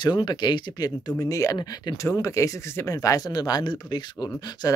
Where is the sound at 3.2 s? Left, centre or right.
Left.